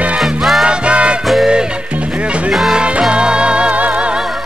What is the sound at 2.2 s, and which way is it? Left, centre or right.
Music, right.